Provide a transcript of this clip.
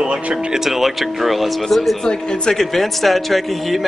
It's an electric drill. That's what So it's like advanced stat tracking, heat.